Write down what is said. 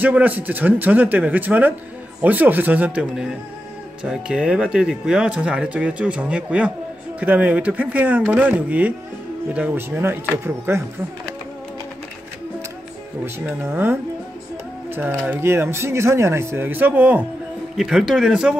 지저분할 수 있죠. 전선 때문에. 그렇지만은 어쩔 수 없어요. 전선 때문에. 자, 이렇게 배터리도 있고요. 전선 아래쪽에 쭉 정리했고요. 그 다음에 여기 또 팽팽한 거는 여기다가 보시면은 이쪽 옆으로 볼까요? 옆으로. 보시면은 자, 여기에 남은 수신기 선이 하나 있어요. 여기 서보, 이 별도로 되는 서보.